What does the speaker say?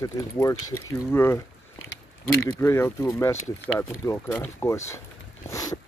That it works if you breed a greyhound to a mastiff type of dog, of course.